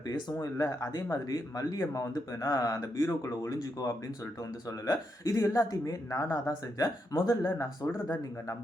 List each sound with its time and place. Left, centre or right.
0.3 s speech: left